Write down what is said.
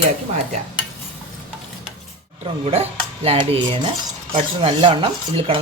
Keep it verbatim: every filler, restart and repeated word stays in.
ആക്കി മാറ്റാം. ബട്ടറും കൂടെ ആഡ് ചെയ്യാണ്. ബട്ടർ നല്ലവണ്ണം ഇതിൽ കിടന്ന്.